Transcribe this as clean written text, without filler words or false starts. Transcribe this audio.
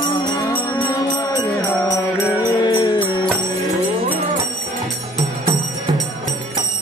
Rama Hare Hare.